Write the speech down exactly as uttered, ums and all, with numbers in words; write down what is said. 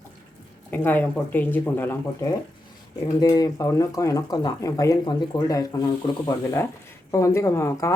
வெங்காயம் போட்டு இஞ்சி பூண்டெல்லாம் போட்டு இது வந்து என் பொண்ணுக்கும் எனக்கும் தான். என் பையனுக்கு வந்து கோல்டு ஆகிருக்கும், நான் கொடுக்க போகிறதில்ல. இப்போ வந்து கா.